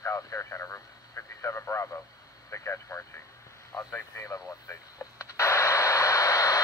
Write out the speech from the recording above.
Palace Care Center, room 57 Bravo, St. Catch Emergency. On safety, level 1 station.